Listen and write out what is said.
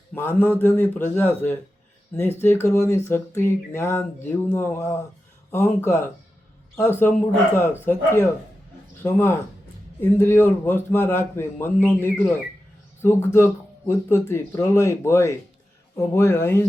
માનવ તેની પ્રજા છે. નિશ્ચય કરવાની શક્તિ, જ્ઞાન, જીવનો અહંકાર, અસંમૂઢતા, સત્ય, ક્ષમા, ઇન્દ્રિયો વશમાં રાખવી, મનનો નિગ્રહ, સુખ દુઃખ ઉત્પત્તિ, પ્રલય, ભય, અભય, અહિંસા.